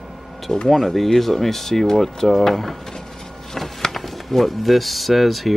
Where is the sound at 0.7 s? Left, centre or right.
Centre.